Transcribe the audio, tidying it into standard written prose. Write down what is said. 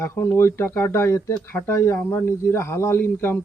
এখন ওই টাকাটা এতে খাটাই আমরা নিজেরা হালাল ইনকাম।